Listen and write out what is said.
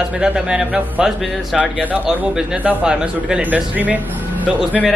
में था तब मैंने अपना first business start किया था और वो बिजनेस था फार्मास्यूटिकल इंडस्ट्री में। तो उसमें मेरा